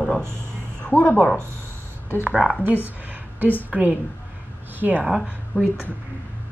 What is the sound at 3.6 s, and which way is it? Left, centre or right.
A woman's voice, right.